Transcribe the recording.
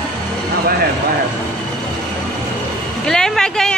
Não, vai reto, vai reto. Guilherme vai ganhar.